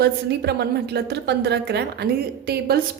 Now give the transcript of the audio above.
वजनी प्रमाण म्हटलं तर 15 ग्रॅम आणि टेबल.